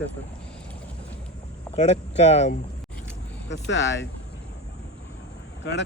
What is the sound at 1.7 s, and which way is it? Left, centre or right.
Speech, left.